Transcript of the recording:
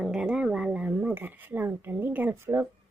కదా, వాళ్ళ అమ్మ గల్ఫ్లో ఉంటుంది. గల్ఫ్లో.